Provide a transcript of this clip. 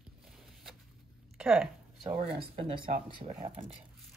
Okay, so we're gonna spin this out and see what happens.